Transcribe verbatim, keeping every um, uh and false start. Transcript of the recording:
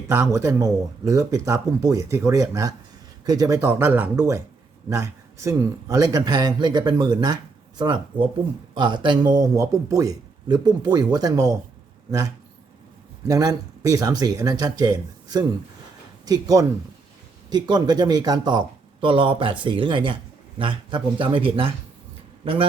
ตาหัวแตงโม หรือปิดตาปุ้มปุ้ยที่เขาเรียกนะ คือจะไปตอกด้านหลังด้วยนะซึ่งเล่นกันแพงเล่นกันเป็นหมื่นนะสำหรับหัวปุ้มแตงโม หัวปุ้มปุ้ย หรือปุ้มปุ้ยหัวแตงโมนะ ดังนั้นปีสามสี่อันนั้นชัดเจน ซึ่ง ที่ก้น ที่ก้นก็จะมีการตอกตัวรอแปดสี่หรือไงเนี่ยนะถ้าผมจำไม่ผิดนะ ดังนั้น